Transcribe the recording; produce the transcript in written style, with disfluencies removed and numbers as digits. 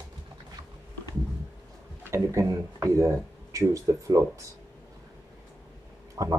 And you can either choose the float. I'm not.